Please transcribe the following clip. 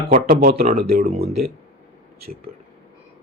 కొట్టబోతున్నాడో దేవుడు ముందే చెప్పాడు.